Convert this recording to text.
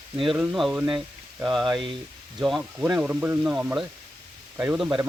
നീറിൽ നിന്നും അതുപോലെ ഈ കൂനൻ ഉറുമ്പിൽ നിന്നും നമ്മൾ കഴിവതും.